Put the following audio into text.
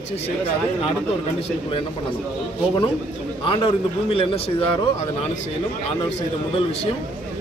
சேர்க்காது. நான் அடுத்த ஒரு கண்டிஷனுக்குள்ள என்ன பண்ணணும், போகணும். ஆண்டவர் இந்த பூமியில் என்ன செய்தாரோ அதை நானும் செய்யணும். ஆண்டவர் செய்த முதல் விஷயம்.